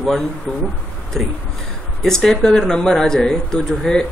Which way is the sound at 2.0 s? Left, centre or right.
Centre.